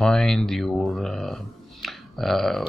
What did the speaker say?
Find your